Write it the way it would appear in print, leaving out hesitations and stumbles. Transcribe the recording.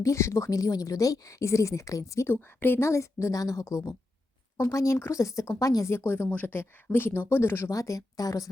Більше 2 мільйонів людей із різних країн світу приєднались до даного клубу. Компанія InCruises – це компанія, з якою ви можете вигідно подорожувати та розвиватися.